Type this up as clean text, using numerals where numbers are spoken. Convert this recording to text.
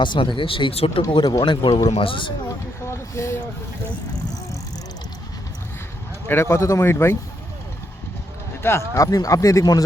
মাছ না থাকে, সেই ছোট্ট পুকুরে অনেক বড় বড় মাছ আছে। এটা কততম হিট ভাই? এটা আপনি এদিক মনোযোগ।